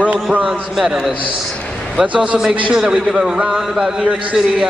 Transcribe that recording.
World bronze medalist. Let's also make sure that we give a round about New York City.